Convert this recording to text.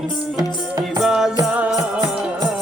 বাজার।